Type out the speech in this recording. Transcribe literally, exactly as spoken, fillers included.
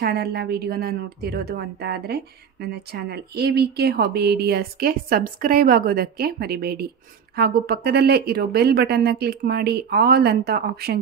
ಚಾನಲ್ನ ವಿಡಿಯೋನ ನೋಡ್ತಿರೋದು ಅಂತ ಆದರೆ ನನ್ನ channel A V K hobby ಐಡಿಯಾಸ್ಗೆ subscribe ಆಗೋದಕ್ಕೆ ಮರಿಬೇಡಿ. ಹಾಗೂ ಪಕ್ಕದಲ್ಲೇ ಇರೋ ಬೆಲ್ ಬಟನ್ನ ಕ್ಲಿಕ್ ಮಾಡಿ ಆಲ್ ಅಂತ ಆಪ್ಷನ್.